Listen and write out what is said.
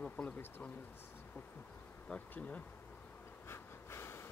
Po lewej stronie z boku. Tak czy nie?